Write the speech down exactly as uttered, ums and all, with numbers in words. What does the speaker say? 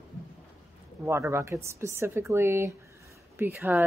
Water buckets specifically because